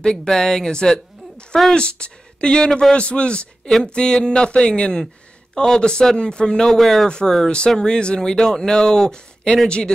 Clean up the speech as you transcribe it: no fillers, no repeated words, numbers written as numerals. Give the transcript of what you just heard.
Big Bang is that first the universe was empty and nothing, and all of a sudden from nowhere, for some reason we don't know, energy